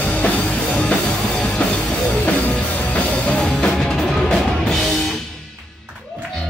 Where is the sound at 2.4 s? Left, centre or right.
Left.